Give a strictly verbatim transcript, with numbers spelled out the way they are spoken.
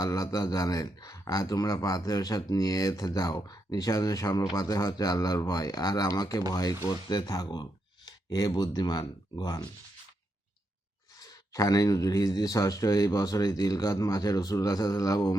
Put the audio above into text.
আল্লাহ তা জানেন। আর তোমরা পাথেয় সাথে নিয়ে যাও, নিঃসন্দেহে সর্বপাথেয় হচ্ছে আল্লাহর ভয়, আর আমাকে ভয় করতে থাকো হে বুদ্ধিমানগণ। শানে নুজুল। হিজরি ষষ্ঠ এই বছরে জিলকাদ মাসে রাসূলুল্লাহ সাল্লাল্লাহু আলাইহি ওয়াসাল্লাম।